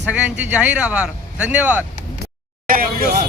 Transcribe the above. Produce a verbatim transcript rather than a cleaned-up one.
सगळ्यांचे जाहीर आभार, धन्यवाद.